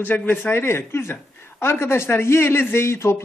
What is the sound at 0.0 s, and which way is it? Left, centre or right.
A man's voice, left.